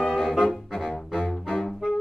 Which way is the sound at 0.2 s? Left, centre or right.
Centre.